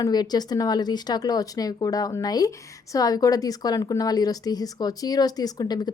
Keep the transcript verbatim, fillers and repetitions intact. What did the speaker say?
Wait చేస్తున్న వాళ్ళు రీస్టాక్లో వచ్చినవి కూడా ఉన్నాయి. సో అవి కూడా తీసుకోవాలనుకున్న వాళ్ళు ఈరోజు తీసేసుకోవచ్చు. ఈ రోజు తీసుకుంటే మీకు.